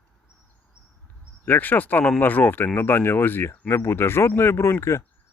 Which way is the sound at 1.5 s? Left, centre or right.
Left.